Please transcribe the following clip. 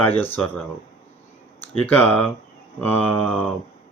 రాజేశ్వరరావు. ఇక.